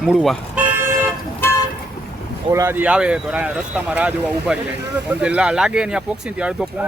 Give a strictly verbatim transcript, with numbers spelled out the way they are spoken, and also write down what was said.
મુળવા. ઓલા હજી આવે તો રા- રસ્તામાં રાહ જોવા ઊભા રહ્યા. આમ જે લા- લાગે ને ત્યાં પોક્ષી ત્યાં અડધો પોણો.